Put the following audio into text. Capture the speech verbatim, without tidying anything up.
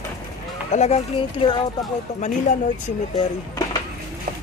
Talagang clear, clear out na po ito, Manila North Cemetery.